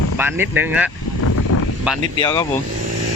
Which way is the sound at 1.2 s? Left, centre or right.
Left.